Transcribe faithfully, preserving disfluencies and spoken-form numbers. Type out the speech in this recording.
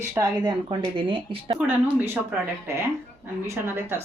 ಇಷ್ಟ ಆಗಿದೆ ಅಂದ್ಕೊಂಡಿದ್ದೀನಿ. ಇಷ್ಟ ಕೂಡ ಮೀಶೋ ಪ್ರಾಡಕ್ಟೇ. ನಾನು ಮೀಶೋನಲ್ಲೇ ತರಿಸ್.